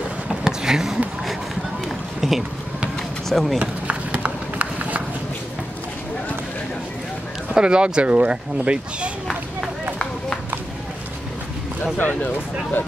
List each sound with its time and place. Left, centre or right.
0.3 s vehicle: centre
2.1 s run: centre
3.3 s speech: centre
3.5 s run: right
7.5 s speech: centre